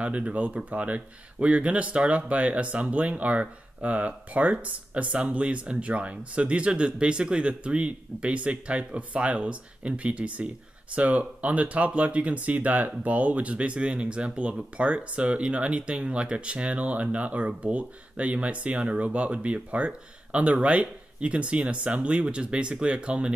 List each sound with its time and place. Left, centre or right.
0.0 s speech: right